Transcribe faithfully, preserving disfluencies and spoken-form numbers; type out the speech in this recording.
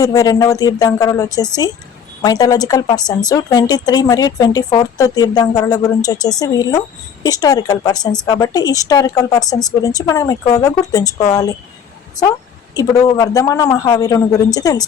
ఇరవై రెండవ తీర్థంకరులు వచ్చేసి mythological persons. Twenty three మరియు ట్వంటీ ఫోర్త్ తీర్థంకరుల గురించి వచ్చేసి వీళ్ళు హిస్టారికల్ పర్సన్స్. కాబట్టి హిస్టారికల్ పర్సన్స్ గురించి మనం ఎక్కువగా గుర్తుంచుకోవాలి. సో ఇప్పుడు వర్ధమాన మహావీరుని గురించి తెలుసు.